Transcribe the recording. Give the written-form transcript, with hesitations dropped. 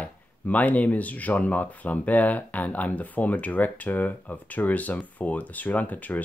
My name is Jean-Marc Flambert, and I'm the former director of tourism for the Sri Lanka Tourism.